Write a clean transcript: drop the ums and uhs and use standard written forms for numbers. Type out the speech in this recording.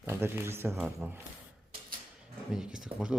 Але ріжеться гарно. Мені якось так можливо.